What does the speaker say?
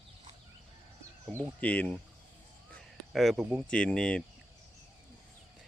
ผักบุ้งจีน ผักบุ้งจีนนี่